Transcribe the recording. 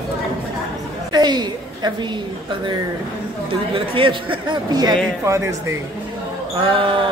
Hey, every other dude with a kid, happy, happy Father's Day.